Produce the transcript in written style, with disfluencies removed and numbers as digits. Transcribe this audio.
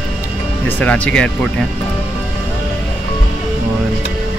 जैसे रांची का एयरपोर्ट है। और।